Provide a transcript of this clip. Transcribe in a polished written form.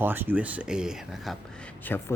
Porsche USA นะครับ Schaeffler.